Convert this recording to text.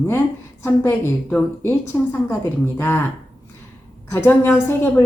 있는 301동 1층 상가들입니다. 가정역 3개.